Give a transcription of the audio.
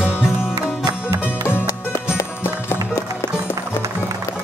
(no speech)